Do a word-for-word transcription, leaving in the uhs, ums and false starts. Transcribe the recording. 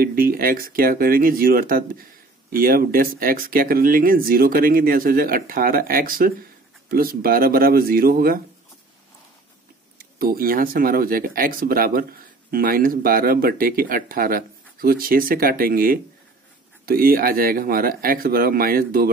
D x क्या करेंगे zero, अर्थात F dash x क्या कर लेंगे जीरो करेंगे, तो यहाँ से हो जाएगा अट्ठारह एक्स प्लस बारह बराबर जीरो होगा। तो यहाँ से हमारा हो जाएगा एक्स बराबर माइनस बारह बटे के अट्ठारह, इसको छः से काटेंगे तो ये आ जाएगा हमारा एक्स बराबर माइनस दो।